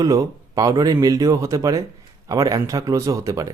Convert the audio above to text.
হলো powdery mildew হতে পারে, আবার অ্যানথ্রাক্লোজও হতে পারে।